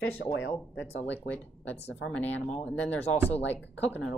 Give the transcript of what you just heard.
Fish oil, that's a liquid, that's from an animal. And then there's also like coconut